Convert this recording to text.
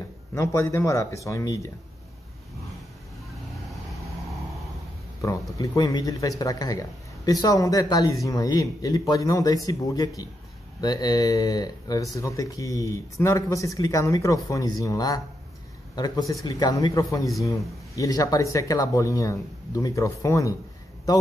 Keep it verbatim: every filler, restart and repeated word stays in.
Não pode demorar, pessoal, em mídia. Pronto, clicou em mídia, ele vai esperar carregar. Pessoal, um detalhezinho aí, ele pode não dar esse bug aqui. É, vocês vão ter que... Na hora que vocês clicar no microfonezinho lá, na hora que vocês clicar no microfonezinho e ele já aparecer aquela bolinha do microfone,